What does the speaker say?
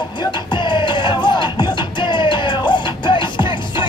Down, down. Bass kick, swing.